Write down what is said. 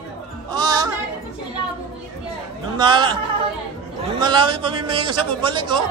Ah. Nung nalaman yung pamimigay ko siya, bumalik oh.